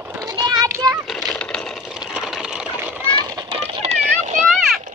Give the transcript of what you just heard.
Gede aja. Ada.